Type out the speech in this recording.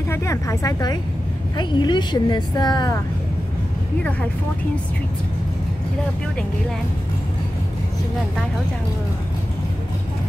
你睇啲人排晒隊睇 Illusionist 啊！呢度係 14th Street，你睇個 building 幾靚，仲有人戴口罩喎。